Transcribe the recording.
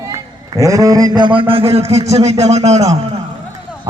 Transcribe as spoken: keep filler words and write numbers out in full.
ഏരൂരിന്റെ മണ്ണെങ്കിൽ കിച്ചുവിന്റെ മണ്ണാണ്.